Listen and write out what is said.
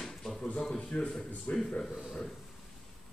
But for example, here is like this wave pattern, right?